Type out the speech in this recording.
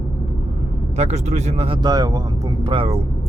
Також, друзі, нагадаю вам пункт правил.